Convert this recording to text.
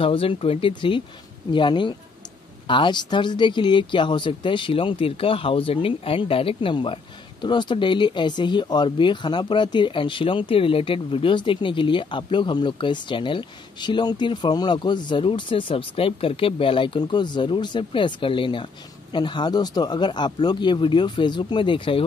2023 यानी आज थर्सडे के लिए क्या हो सकता है शिलोंग तीर का house ending and direct number. तो दोस्तों डेली ऐसे ही और भी खानापारा तीर एंड शिलोंग तीर रिलेटेड वीडियोस देखने के लिए आप लोग हम लोग का इस चैनल शिलोंग तीर फार्मूला को ज़रूर से सब्सक्राइब करके बेल आइकन को ज़रूर से प्रेस कर लेना। एंड हाँ दोस्तों, अगर आप लोग ये वीडियो फेसबुक में देख रहे हो।